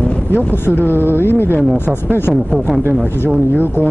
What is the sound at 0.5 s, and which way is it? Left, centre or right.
Speech, left.